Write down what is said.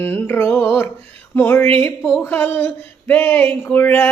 நின்றோர் மொழி புகழ் வேங்குழ.